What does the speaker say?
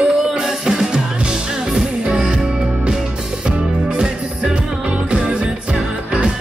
C'est tout seulement que je tiens.